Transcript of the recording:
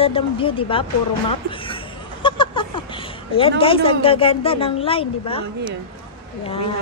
Ng view, di ba? Puro map. Ayan guys, No, no. ang gaganda ng line, di ba? No, here. Ayan.